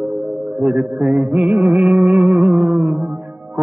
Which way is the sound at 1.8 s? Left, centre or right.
Right.